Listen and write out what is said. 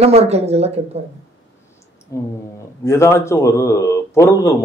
என்ன மாதிரி கேள்விகள்லாம் கேட்பாருங்க? ஏதாச்சும் ஒரு பொருள்கள்.